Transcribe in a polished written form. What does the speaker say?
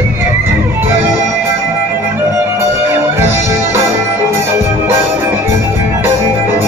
(no speech)